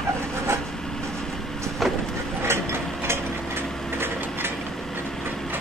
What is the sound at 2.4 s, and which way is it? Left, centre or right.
Mechanisms, right.